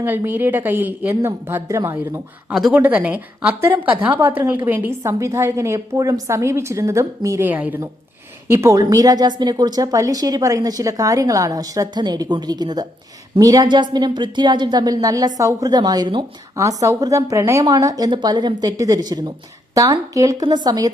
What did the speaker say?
മീരയുടെ കയ്യിൽ എന്നും ഭദ്രമായിരുന്നു. അതുകൊണ്ട് തന്നെ അത്തരം കഥാപാത്രങ്ങൾക്ക് വേണ്ടി സംവിധായകനെ എപ്പോഴും സമീപിച്ചിരുന്നതും മീരയായിരുന്നു. ഇപ്പോൾ മീര ജാസ്മിനെ കുറിച്ച് പല്ലിശ്ശേരി പറയുന്ന ചില കാര്യങ്ങളാണ് ശ്രദ്ധ നേടിക്കൊണ്ടിരിക്കുന്നത്. മീര ജാസ്മിനും പൃഥ്വിരാജും തമ്മിൽ നല്ല സൗഹൃദമായിരുന്നു. ആ സൗഹൃദം പ്രണയമാണ് എന്ന് പലരും തെറ്റിദ്ധരിച്ചിരുന്നു. താൻ കേൾക്കുന്ന സമയത്ത്.